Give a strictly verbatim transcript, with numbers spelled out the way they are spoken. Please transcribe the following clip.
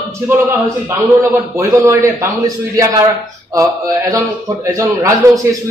উঠিব লগা হৈছিল, বামুণৰ লগত বহিব নোৱাৰিলে, বামুণে চুৰি দিয়া কাৰ এজন এজন ৰাজবংশীয়ে চুৰি।